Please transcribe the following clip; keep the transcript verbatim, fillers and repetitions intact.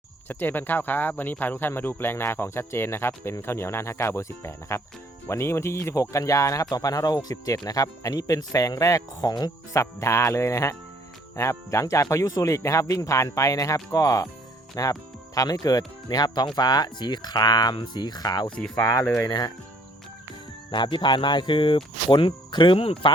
ชัดเจนพันธุ์ข้าวครับวันนี้พาทุกท่านมาดูแปลงนาของชัดเจนนะครับเป็นข้าวเหนียวน่าน ห้าสิบเก้า เบอร์ สิบแปด นะครับวันนี้วันที่ ยี่สิบหก กันยายนนะครับ สองพันห้าร้อยหกสิบเจ็ด นะครับอันนี้เป็นแสงแรกของสัปดาห์เลยนะฮะ นะครับหลังจากพายุซูริกนะครับวิ่งผ่านไปนะครับก็นะครับทำให้เกิดนะครับท้องฟ้าสีคราม สีขาว สีฟ้าเลยนะฮะ นะครับที่ผ่านมาคือฝนครึ้มฟ้า